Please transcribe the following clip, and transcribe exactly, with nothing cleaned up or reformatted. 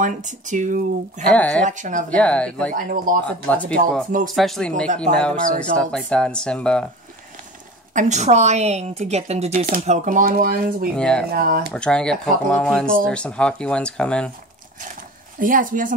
Want to have yeah, a collection of them. because Yeah, like I know lots of, of lots of people, adults, most people especially Mickey Mouse and stuff like that, and Simba. I'm trying to get them to do some Pokemon ones. We've yeah, been, uh, we're trying to get Pokemon ones. There's some hockey ones coming. Yes, we have some.